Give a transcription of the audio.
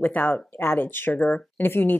without added sugar. And if you need